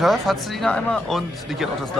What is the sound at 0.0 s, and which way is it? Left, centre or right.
Speech, centre.